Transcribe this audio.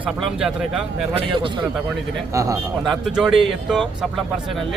ಸಪ್ಳಂ ಜಾತ್ರೆಗ ಮೆರವಣಿಗೆಗೋಸ್ಕರ ತಗೊಂಡಿದ್ದೀನಿ. ಒಂದು 10 ಜೋಡಿ ಎತ್ತು ಸಪ್ಳಂ ಪರ್ಸೆನಲ್ಲಿ.